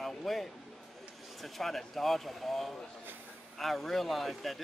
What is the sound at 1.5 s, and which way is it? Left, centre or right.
Speech, centre.